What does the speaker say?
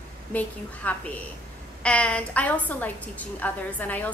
make you happy. And I also like teaching others, and I